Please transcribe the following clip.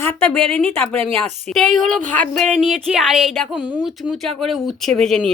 ভাতটা বেড়ে নিই, তারপরে আমি আসছি। এই হলো ভাত বেড়ে নিয়েছি। আর এই দেখো মুচমুচা করে উচ্ছে ভেজে নিয়ে।